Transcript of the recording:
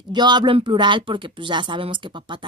Yo hablo en plural porque pues ya sabemos que papá